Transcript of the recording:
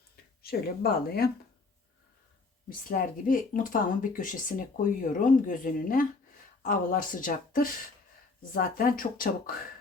Şöyle bağlayayım. Misler gibi mutfağımın bir köşesine koyuyorum göz önüne. Havalar sıcaktır. Zaten çok çabuk.